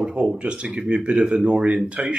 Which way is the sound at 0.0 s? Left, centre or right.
Centre.